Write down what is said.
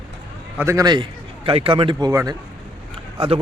അതിങ്ങനെ കഴിക്കാൻ വേണ്ടി പോവുകയാണ്. അതും.